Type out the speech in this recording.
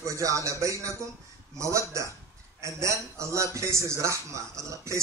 وَجَعَلَ بَيْنَكُمْ مَوَدَّةً. And then Allah places rahmah, Allah places